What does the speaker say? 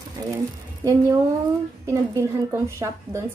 Ayan. Yan yung pinagbilhan kong shop doon.